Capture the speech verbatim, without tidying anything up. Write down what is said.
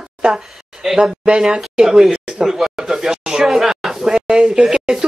Eh, va bene anche questo. Pure quanto abbiamo Cioè, lavorato. eh, che, che tu